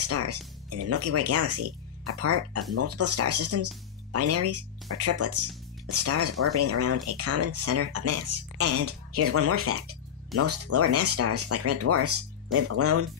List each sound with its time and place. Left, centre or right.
0.0 s speech: right